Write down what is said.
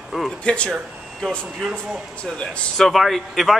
Ooh. The picture goes from beautiful to this. So if I